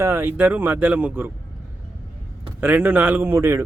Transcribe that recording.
ఇద్దరు, మధ్యలో ముగ్గురు. 2437.